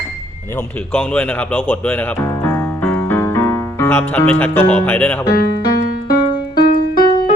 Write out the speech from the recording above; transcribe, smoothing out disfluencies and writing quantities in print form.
อันนี้ผมถือกล้องด้วยนะครับ แล้วกดด้วยนะครับ ภาพชัดไม่ชัดก็ขออภัยด้วยนะครับผม